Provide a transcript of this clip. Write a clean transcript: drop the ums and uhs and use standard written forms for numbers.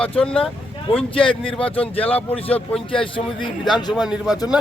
নির্বাচন না, পঞ্চায়েত নির্বাচন, জেলা পরিষদ, পঞ্চায়েত সমিতি, বিধানসভা নির্বাচন না।